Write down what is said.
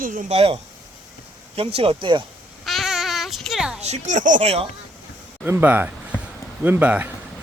좀 봐요. 경치가 어때요? 아, 시끄러워요. 시끄러워요. 왼발, 왼발.